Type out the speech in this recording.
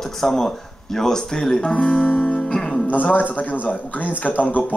Так само в його стилі. Називається так і називає. Українська танго.